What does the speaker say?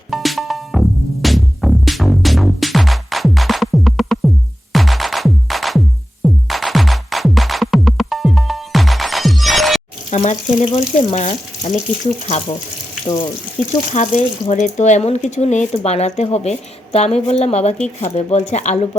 আমার ছেলে বলছে, মা আমি কিছু খাবো। তো কিছু খাবে, ঘরে তো এমন কিছু নেই, তো বানাতে হবে। তো আমি বললাম, বাবা কি খাবে? বলছে আলু।